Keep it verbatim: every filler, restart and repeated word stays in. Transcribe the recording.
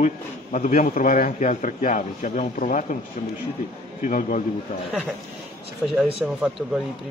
Ma dobbiamo trovare anche altre chiavi, ci abbiamo provato, non ci siamo riusciti fino al gol di Butaro. Se avessimo fatto gol i primi.